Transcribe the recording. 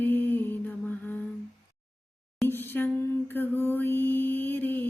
नमः. निशंक होई रे.